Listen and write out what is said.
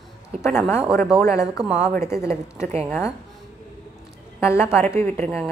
இப்போ நம்ம ஒரு பவுல் அளவுக்கு மாவு எடுத்து இதில் விட்டுருக்கேங்க. நல்லா பரப்பி விட்டுருங்க.